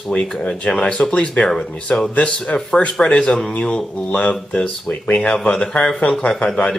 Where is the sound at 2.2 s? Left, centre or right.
Left.